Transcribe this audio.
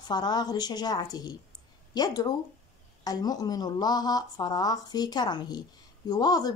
فراغ لشجاعته. يدعو المؤمن الله فراغ في كرمه. يواظب.